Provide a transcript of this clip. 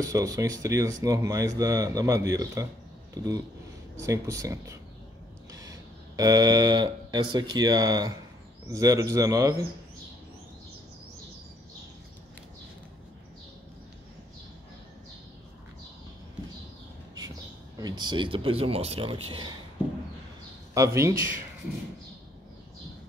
Pessoal, são estrias normais da madeira, tá? Tudo 100%. Essa aqui é a 0,19. 26, depois eu mostro ela aqui. A 20.